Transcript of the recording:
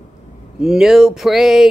No prey,